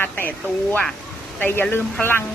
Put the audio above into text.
แต่ตัว แต่อย่าลืมพลัง